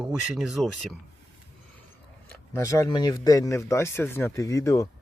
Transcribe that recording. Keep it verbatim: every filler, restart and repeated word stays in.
Гусіні зовсім. На жаль, мені вдень не вдасться зняти відео.